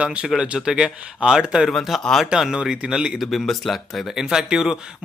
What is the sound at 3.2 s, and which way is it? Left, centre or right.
Speech, centre.